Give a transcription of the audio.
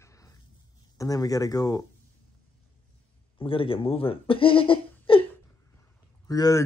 And then we gotta go. We gotta get moving. We gotta